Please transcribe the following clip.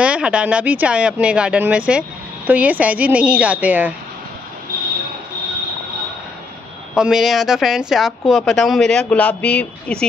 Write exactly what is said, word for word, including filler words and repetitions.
हटाना भी चाहें अपने गार्डन में से तो ये सहज ही नहीं जाते हैं। और मेरे यहाँ तो फ्रेंड्स आपको बताऊँ, मेरे यहाँ गुलाब भी इसी।